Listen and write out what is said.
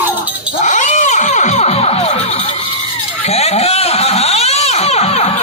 కేక!